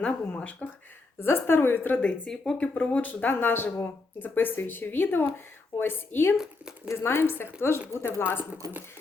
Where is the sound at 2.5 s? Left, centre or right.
Centre.